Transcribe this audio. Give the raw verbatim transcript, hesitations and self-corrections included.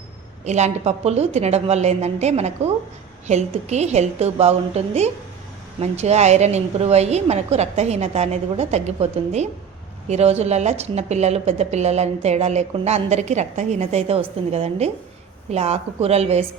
ఇలాంటి పప్పులు తినడం వల్ల ఏంటంటే మనకు హెల్త్కి హెల్త్ బాగుంటుంది, మంచిగా ఐరన్ ఇంప్రూవ్ అయ్యి మనకు రక్తహీనత అనేది కూడా తగ్గిపోతుంది. ఈ రోజులలో చిన్నపిల్లలు పెద్ద పిల్లలు అని తేడా లేకుండా అందరికీ రక్తహీనత అయితే వస్తుంది కదండి. ఇలా ఆకుకూరలు వేసుకు.